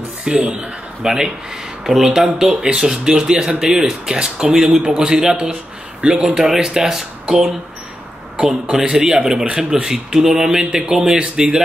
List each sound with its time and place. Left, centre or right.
0.2 s a man's voice: centre
8.4 s speech: right